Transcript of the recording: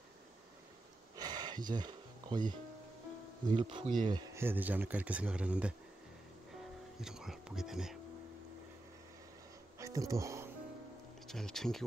이제 거의 능이를 포기해야 되지 않을까 이렇게 생각을 했는데 이런 걸 보게 되네요. 하여튼 또 잘 챙기고.